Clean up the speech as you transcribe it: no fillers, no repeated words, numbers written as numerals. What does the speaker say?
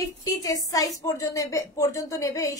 50 chest size পর্যন্ত নেবে। এই।